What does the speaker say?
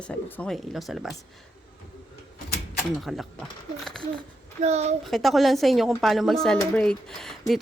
Buksan ko yung ilaw sa labas. Ay, naka-lock pa. No. Pakita ko lang sa inyo kung paano mag-celebrate dito.